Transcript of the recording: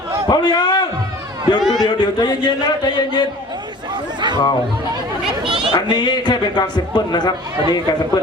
พร้อมหรือยัง เดี๋ยว เดี๋ยว เดี๋ยว ใจเย็นๆ นะ ใจเย็นๆ เอา อันนี้แค่เป็นการ sample นะครับ อันนี้การ sample.